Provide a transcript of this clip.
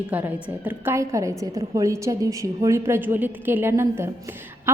करायचं आहे. तर काय करायचं आहे, तर होळीच्या दिवशी होळी प्रज्वलित केल्यानंतर.